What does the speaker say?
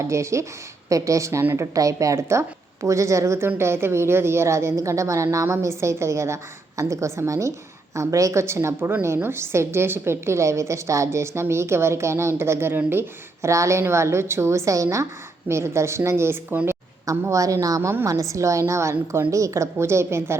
చేసి పెట్టేసిన అన్నట్టు ట్రైప్యాడ్తో. పూజ జరుగుతుంటే అయితే వీడియో తీయరాదు, ఎందుకంటే మన నామం మిస్ అవుతుంది కదా, అందుకోసమని బ్రేక్ వచ్చినప్పుడు నేను సెట్ చేసి పెట్టి లైవ్ అయితే స్టార్ట్ చేసిన. మీకు ఎవరికైనా ఇంటి దగ్గర ఉండి రాలేని వాళ్ళు చూసైనా మీరు దర్శనం చేసుకోండి. అమ్మవారి నామం మనసులో అయినా అనుకోండి. ఇక్కడ పూజ అయిపోయిన తర్వాత.